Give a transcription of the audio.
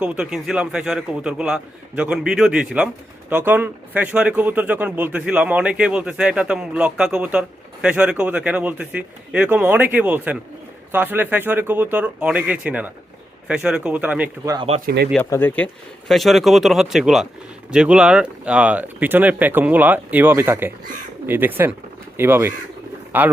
কবুতর কিনছিলাম, ফেশোয়ারি কবুতরগুলা যখন ভিডিও দিয়েছিলাম, তখন ফেশোয়ারি কবুতর যখন বলতেছিলাম, অনেকেই বলতেছে এটা তো লক্কা কবুতর, ফেশোয়ারি কবুতর কেন বলতেছি, এরকম অনেকেই বলছেন। তো আসলে ফেশোয়ারি কবুতর অনেকেই চিনে না। ফেশোয়ারি কবুতর আমি একটু করে আবার চিনে দিই আপনাদেরকে। ফেশোয়ারি কবুতর হচ্ছে এগুলা, যেগুলার পিছনের পেকমগুলা এইভাবে থাকে, এই দেখছেন এইভাবে। আর